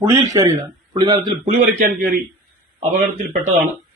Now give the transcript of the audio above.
പുളിയിൽ കയറിയതാണ്. പുളിമരത്തിൽ പുളി പറിക്കാൻ കയറി അപകടത്തിൽപ്പെട്ടതാണ്.